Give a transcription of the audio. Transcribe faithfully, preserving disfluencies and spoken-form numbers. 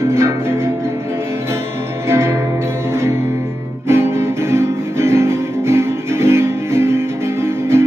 (no speech)